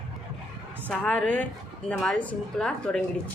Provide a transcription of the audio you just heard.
சஹாரு இந்த மாதிரி சிம்பிளாக தொடங்கிடுச்சு.